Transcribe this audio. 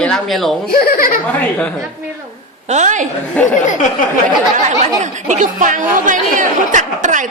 มียรักเมียหลง ไม่ รักเมียหลง เฮ้ยหมายถึงอะไรวะเนี่ยนี่คือฟังเข้าไปเนี่ยรู้จักไตร